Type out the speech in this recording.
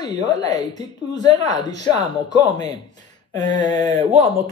Io e lei ti userà, diciamo, come uomo.